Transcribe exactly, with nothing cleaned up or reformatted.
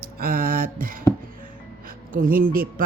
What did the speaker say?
At kung hindi pa.